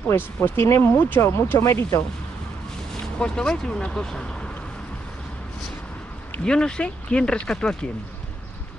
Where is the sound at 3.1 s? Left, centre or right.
Centre.